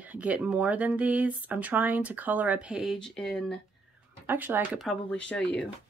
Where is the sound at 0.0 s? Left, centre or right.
Centre.